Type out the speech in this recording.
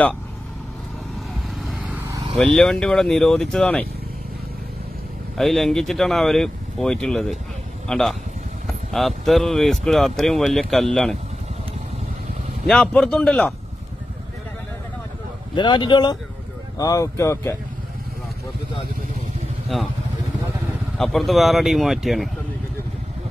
വലിയ വണ്ടി ഇവിടെ നിരോധിച്ചതാണേ, അത് ലംഘിച്ചിട്ടാണ് അവര് പോയിട്ടുള്ളത്. കണ്ടാ, അത്ര റിസ്ക്, അത്രയും വലിയ കല്ലാണ്. ഞാൻ അപ്പുറത്തുണ്ടല്ലോ, ഇതിനെ മാറ്റിട്ടോളൂ. ആ ഓക്കെ ഓക്കെ. ആ അപ്പുറത്ത് വേറെ ടീം മാറ്റിയാണ്.